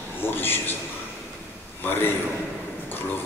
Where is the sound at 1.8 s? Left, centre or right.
Left.